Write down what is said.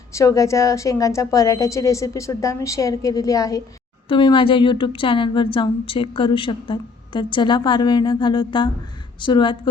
शेवग्याच्या शेंगांच्या पराठ्याची रेसिपीसुद्धा मी शेअर केलेली आहे. तुम्ही माझ्या यूट्यूब चॅनलवर जाऊन चेक करू शकता. तर चला, फार वेळ न घालवता सुरुवात.